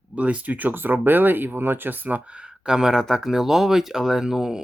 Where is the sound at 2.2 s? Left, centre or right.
Right.